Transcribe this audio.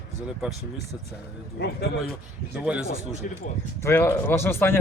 Взяли перше місце, це, я думаю, доволі заслужено. Ваша остання.